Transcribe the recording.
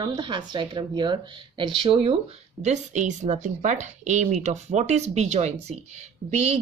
From the hash diagram here, I'll show you this is nothing but A meet of what is B join C. B